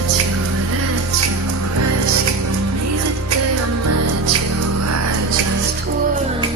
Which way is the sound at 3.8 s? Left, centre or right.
Right.